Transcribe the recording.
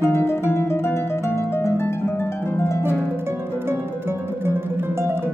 (no speech)